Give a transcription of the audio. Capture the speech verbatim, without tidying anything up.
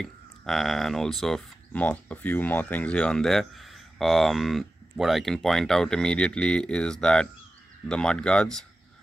and also more, a few more things here and there. Um, what I can point out immediately is that the mudguards.